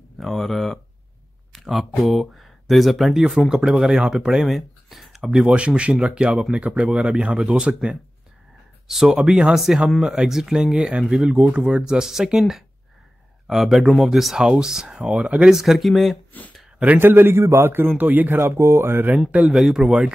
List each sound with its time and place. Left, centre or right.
0.2 s speech: centre
5.8 s speech: centre
8.8 s speech: centre
15.1 s speech: right
15.5 s speech: centre
17.0 s a man's voice: right
18.4 s speech: right
19.5 s speech: centre
19.8 s speech: centre